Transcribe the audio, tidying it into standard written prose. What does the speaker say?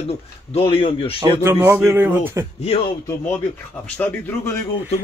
Dole imam još jednu biciklu, Automobil imate. Imam automobil, a šta bi drugo nego automobil?